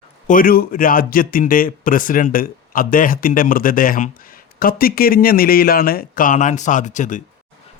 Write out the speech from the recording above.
ഒരു രാജ്യത്തിന്റെ പ്രസിഡന്റ്, അദ്ദേഹത്തിന്റെ മൃതദേഹം കത്തിക്കരിഞ്ഞ നിലയിലാണ് കാണാൻ സാധിച്ചത്.